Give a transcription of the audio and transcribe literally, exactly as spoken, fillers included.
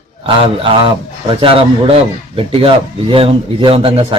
ఆ ఆ ప్రచారం కూడా గట్టిగా విజయం విజయవంతంగా సాగింది.